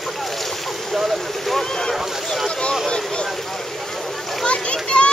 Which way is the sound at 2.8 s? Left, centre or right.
Left.